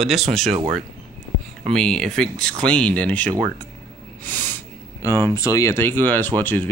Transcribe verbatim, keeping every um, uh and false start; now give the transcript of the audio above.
But this one should work. I mean, if it's clean, then it should work. Um, so yeah, thank you guys for watching this video.